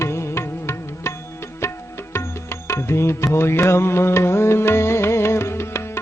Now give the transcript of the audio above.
વીધો યમને.